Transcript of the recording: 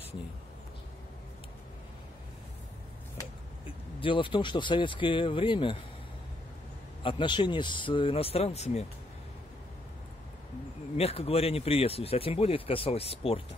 С ней. Дело в том, что в советское время отношения с иностранцами, мягко говоря, не приветствовались, а тем более это касалось спорта.